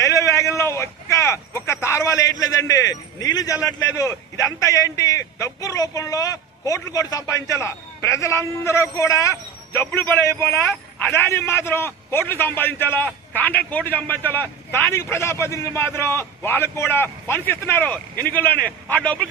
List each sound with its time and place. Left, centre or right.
0.0 s speech: left
9.9 s a man's voice: left
10.2 s a man's voice: left